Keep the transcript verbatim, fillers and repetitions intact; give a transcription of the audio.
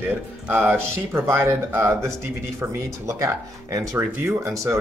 Did. Uh, she provided uh, this D V D for me to look at and to review, and so